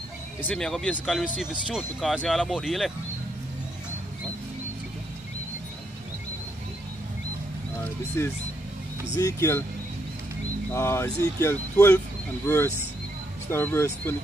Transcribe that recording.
You see me, I go basically receive his truth because it's all about the elect. This is Ezekiel 12 and verse, start verse 20.